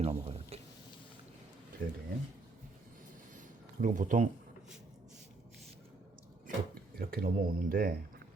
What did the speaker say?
넘어가요. 이렇게 길게. 그리고 보통 이렇게 넘어오는데.